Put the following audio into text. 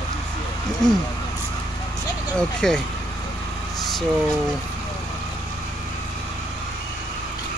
Okay, so.